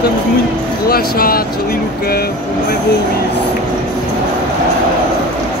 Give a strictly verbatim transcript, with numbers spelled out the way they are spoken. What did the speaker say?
Estamos muito relaxados ali no campo, não é bom isso.